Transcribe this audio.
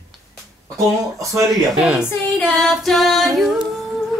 အကုန်လုံးအဆွဲလေးတွေ Chasing after you.